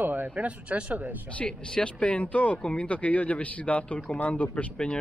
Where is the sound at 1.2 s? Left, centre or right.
Left.